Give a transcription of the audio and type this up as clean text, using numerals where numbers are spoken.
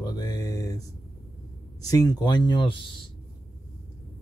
De 5 años.